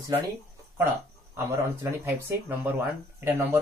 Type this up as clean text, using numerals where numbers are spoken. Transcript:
ଅନୁଶୀଳନୀ କଣ ଆମର ଅନୁଶୀଳନୀ 5C number 1, ଏଟା ନମ୍ବର।